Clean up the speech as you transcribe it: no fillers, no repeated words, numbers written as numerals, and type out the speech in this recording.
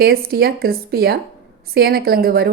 டேஸ்டியாக கிறிஸ்பியாக சேனக்கிழங்கு வறுவல்.